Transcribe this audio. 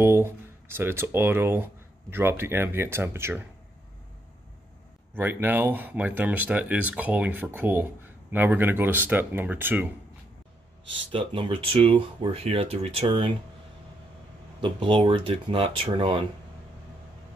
Set it to auto, drop the ambient temperature. Right now, my thermostat is calling for cool. Now we're going to go to step number two. Step number two, we're here at the return. The blower did not turn on.